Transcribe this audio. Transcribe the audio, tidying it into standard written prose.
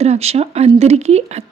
రుద్రాక్ష అందరికీ.